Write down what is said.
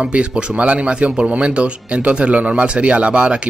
One Piece por su mala animación por momentos, entonces lo normal sería alabar a